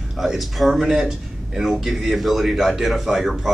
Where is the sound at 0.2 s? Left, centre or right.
Centre.